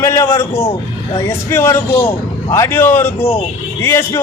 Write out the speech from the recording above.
MLA వరకు, SP వరకు, RDO వరకు, డిఎస్పీ.